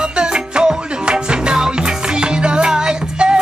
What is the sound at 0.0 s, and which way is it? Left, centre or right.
Music, right.